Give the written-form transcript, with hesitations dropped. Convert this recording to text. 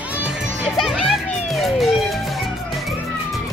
It's an Emmy!